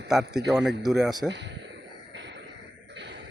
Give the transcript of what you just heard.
তার থেকে অনেক দূরে আছে।